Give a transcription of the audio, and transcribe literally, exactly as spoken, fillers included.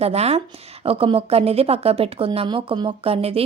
కదా, ఒక ముక్క అనేది పక్క పెట్టుకుందాము. ఒక ముక్క అనేది.